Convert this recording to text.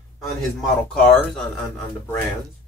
On his model cars, on the brands.